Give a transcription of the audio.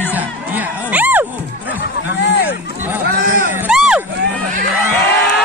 Bisa. Iya, oh, terus. Kemudian.